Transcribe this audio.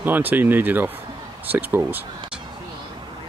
19 needed off 6 balls.